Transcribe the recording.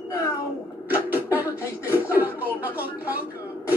No! Ever tasted solid gold knuckles, punk?